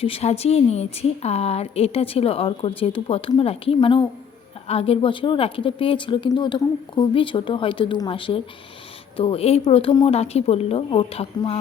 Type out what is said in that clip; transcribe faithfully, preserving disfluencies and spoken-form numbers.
সাজিয়ে নিয়েছি। আর এটা ছিল অর্কর যেহেতু প্রথম রাখি, মানে ও আগের বছরও রাখিটা পেয়েছিল, কিন্তু ও তখন খুবই ছোটো, হয়তো দু মাসের। তো এই প্রথম ও রাখি পরলো, ওর ঠাকুমা।